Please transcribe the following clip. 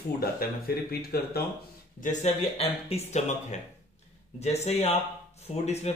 Food आता है। मैं फिर रिपीट करता हूं, जैसे अब ये एम्प्टी स्टमक है, जैसे ही आप फूड इसमें।